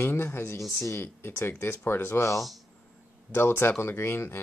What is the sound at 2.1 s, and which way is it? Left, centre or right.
Speech, left.